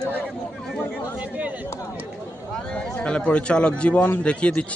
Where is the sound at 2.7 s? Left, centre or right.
Centre.